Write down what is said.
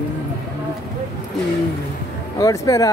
Agora esperar.